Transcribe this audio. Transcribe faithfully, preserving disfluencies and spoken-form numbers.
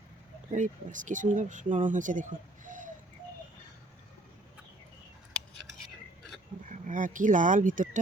ওই কি সুন্দর নরম হয়েছে দেখুন। বাবা কি লাল ভিতরটা।